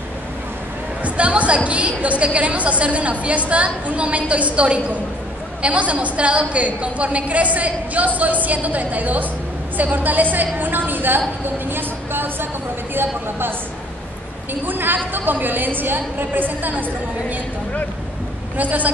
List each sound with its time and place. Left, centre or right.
1.0 s a woman's voice: right
9.8 s a sound: right
12.9 s a woman's voice: right
18.6 s a woman's voice: right